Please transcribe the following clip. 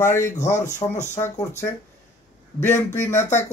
বাড়ি ঘর সমস্যা করছে। বিএনপি নেতা।